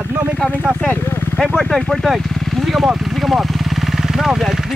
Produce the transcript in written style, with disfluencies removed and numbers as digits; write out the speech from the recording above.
Não, vem cá, vem cá, sério. É importante, importante. Desliga a moto, desliga a moto. Não, viado, desliga.